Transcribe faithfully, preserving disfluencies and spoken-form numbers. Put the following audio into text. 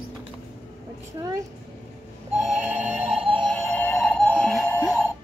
Try.